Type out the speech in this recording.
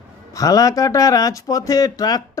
ফালাকাটা রাজপথে ট্রাক্টর।